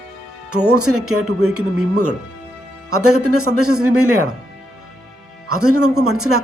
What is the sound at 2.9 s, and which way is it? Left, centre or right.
Speech, right.